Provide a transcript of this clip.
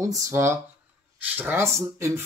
Und zwar Straßen in